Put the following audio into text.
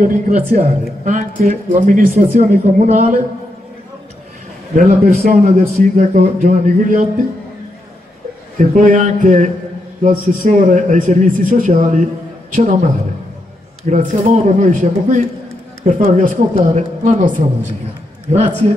Ringraziare anche l'amministrazione comunale nella persona del sindaco Giovanni Gugliotti e poi anche l'assessore ai servizi sociali Celamare. Grazie a loro noi siamo qui per farvi ascoltare la nostra musica. Grazie.